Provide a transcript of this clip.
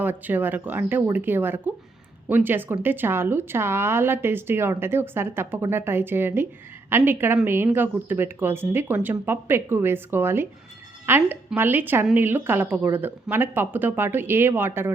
వచ్చే వరకు, అంటే ఉడికే వరకు ఉంచేసుకుంటే చాలు. చాలా టేస్టీగా ఉంటుంది. ఒకసారి తప్పకుండా ట్రై చేయండి. అండ్ ఇక్కడ మెయిన్గా గుర్తుపెట్టుకోవాల్సింది కొంచెం పప్పు ఎక్కువ వేసుకోవాలి. అండ్ మళ్ళీ చన్నీళ్ళు కలపకూడదు. మనకు పప్పుతో పాటు ఏ వాటర్.